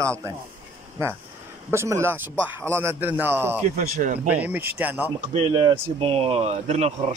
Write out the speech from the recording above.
غالطين. نعم، بسم الله، صباح رانا درنا كيفاش bon. ال prémix تاعنا. من قبيل c'est bon، درنا الخرج.